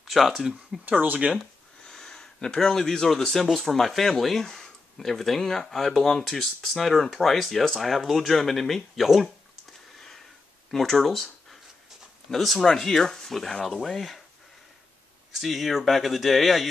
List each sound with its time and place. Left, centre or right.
0.0 s speech: centre
0.8 s speech: right
1.9 s speech: centre
9.9 s sniff: centre
10.7 s speech: centre
12.3 s speech: centre
15.3 s speech: centre